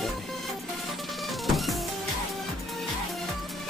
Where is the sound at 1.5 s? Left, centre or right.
Centre.